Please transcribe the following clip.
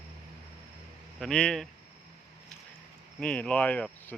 ตอนนี้ นี่ลอยแบบสุด